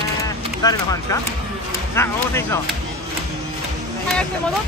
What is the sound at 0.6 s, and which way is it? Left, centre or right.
Speech, centre.